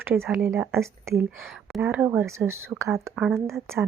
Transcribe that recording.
झालेल्या असतील. येणारं वर्ष सुखात आनंदात जाणार.